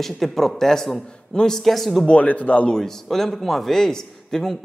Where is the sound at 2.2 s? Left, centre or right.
Left.